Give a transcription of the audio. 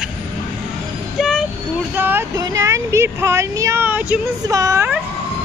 Gel. Burada dönen bir palmiye ağacımız var.